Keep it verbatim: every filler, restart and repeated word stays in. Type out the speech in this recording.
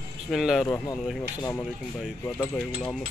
बिस्मिल्लाहिर्रहमानिर्रहीम। अस्सलाम वालेकुम भाई, ਤੁਹਾਡਾ ਭਾਈ ਗੁਲਾਮ।